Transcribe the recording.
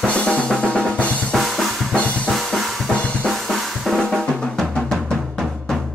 (no speech)